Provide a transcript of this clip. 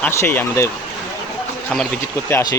আসেই, আমাদের খামার ভিজিট করতে আসেই।